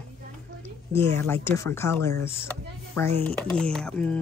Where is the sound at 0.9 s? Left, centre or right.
Centre.